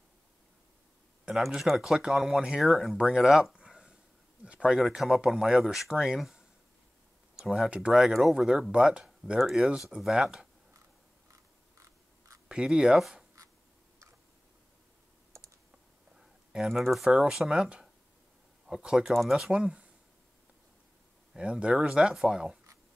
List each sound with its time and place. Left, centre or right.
1.4 s speech: centre
3.5 s a sound: centre
4.5 s speech: centre
4.7 s speech: centre
9.4 s speech: centre
12.4 s speech: centre
16.2 s speech: centre
21.4 s speech: centre